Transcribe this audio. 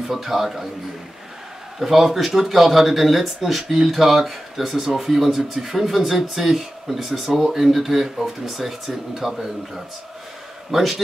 Tag eingehen. Der VfB Stuttgart hatte den letzten Spieltag der Saison 74-75 und die Saison endete auf dem 16. Tabellenplatz. Man